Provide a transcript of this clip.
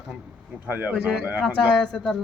এখন উঠা যাবে না, ওই যে মানে এখন কাঁচা হয়ে আছে তার।